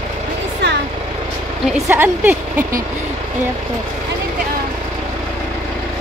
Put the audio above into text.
Ang isa. Yung isa, ante. Ayan po. Ano ito ah?